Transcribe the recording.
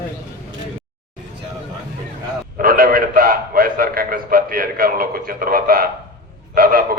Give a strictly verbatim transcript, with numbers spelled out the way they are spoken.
రెండవ విడత వైఎస్ఆర్ కాంగ్రెస్ పార్టీ అధికారంలోకి వచ్చిన తర్వాత దాదాపు.